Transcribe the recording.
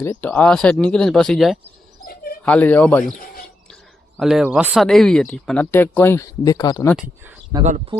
તો આ સાઈડ નીકળીને પછી જાય, હાલે જાય આ બાજુ. એટલે વરસાદ એવી હતી, પણ અત્યારે કોઈ દેખાતું નથી, નકર ફૂલ.